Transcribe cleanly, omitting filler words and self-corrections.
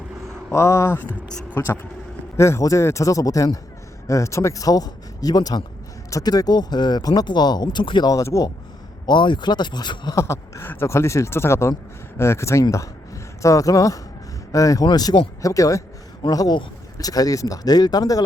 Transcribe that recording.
와, 나 진짜 골치 아파. 예, 어제 젖어서 못한 1104호 2번 창 젖기도 했고, 예, 박락부가 엄청 크게 나와가지고 와, 이거 큰일 났다 싶어가지고 저 관리실 쫓아갔던 그 창입니다. 자, 그러면 오늘 시공 해볼게요. 오늘 하고 일찍 가야 되겠습니다. 내일 다른 데.